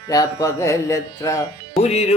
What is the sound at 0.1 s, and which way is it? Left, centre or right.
Speech, centre.